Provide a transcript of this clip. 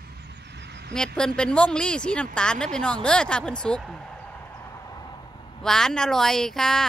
เม็ดเพิ่นเป็นวงรีสีน้ำตาลเด้อพี่น้องเด้อ ถ้าเพิ่นสุก หวานอร่อยค่ะ